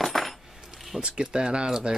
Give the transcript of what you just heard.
Let's get that out of there.